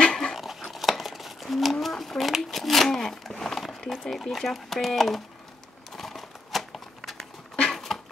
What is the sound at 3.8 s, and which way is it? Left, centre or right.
Speech, centre.